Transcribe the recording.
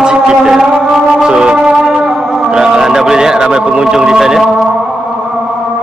Kita. So anda boleh lihat ramai pengunjung di sana.